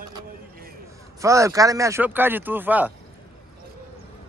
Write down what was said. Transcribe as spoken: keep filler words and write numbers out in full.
Fala, o cara me achou por causa de tu, fala.